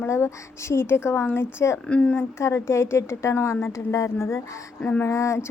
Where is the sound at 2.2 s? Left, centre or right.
Left.